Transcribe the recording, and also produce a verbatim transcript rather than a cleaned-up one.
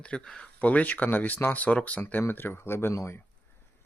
Поличка навісна сорок сантиметрів глибиною.